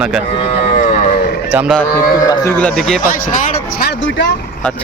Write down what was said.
আচ্ছা, আমরা একটু বাছুরগুলা দেখিয়ে পাচ্ছি। ষাঁড় দুইটা। আচ্ছা।